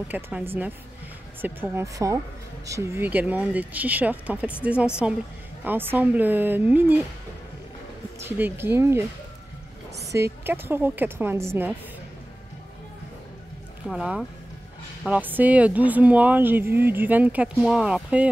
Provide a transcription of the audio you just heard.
99 €. C'est pour enfants. J'ai vu également des t-shirts. En fait, c'est des ensembles. Ensemble mini. Petit legging. C'est 4,99 €. Voilà. Alors, c'est 12 mois. J'ai vu du 24 mois. Alors après,